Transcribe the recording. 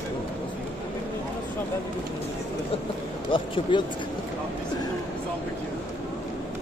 Bak köpeğe. Biz aldık ya.